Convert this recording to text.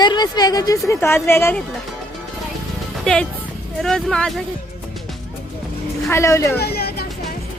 दरवेळेस वेगळा ज्यूस घेतो, आज वेगळा घेतला. तेच रोज माझा घेतो. हलवलं.